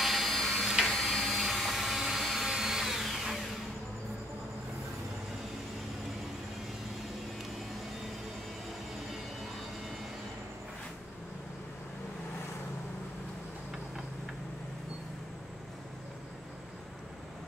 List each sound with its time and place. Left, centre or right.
0.0 s a sound: centre
0.8 s printer: centre
1.3 s drill: centre